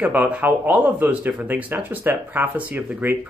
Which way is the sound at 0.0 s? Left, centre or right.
Right.